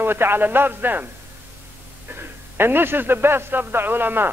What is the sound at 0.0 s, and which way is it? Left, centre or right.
Speech, right.